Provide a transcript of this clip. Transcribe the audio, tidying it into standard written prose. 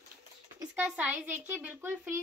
इसका साइज देखिए, बिल्कुल फ्री।